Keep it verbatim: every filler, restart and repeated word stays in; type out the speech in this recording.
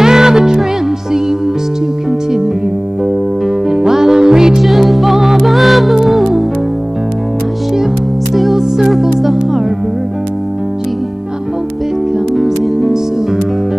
Now the trend seems to continue, and while I'm reaching for the moon, my ship still circles the harbor. Gee, I hope it comes in soon.